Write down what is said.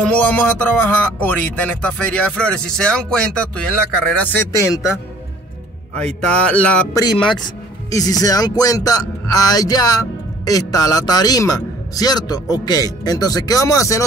¿Cómo vamos a trabajar ahorita en esta feria de flores? Si se dan cuenta, estoy en la carrera 70. Ahí está la Primax. Y si se dan cuenta, allá está la tarima, ¿cierto? Ok, entonces, ¿qué vamos a hacer?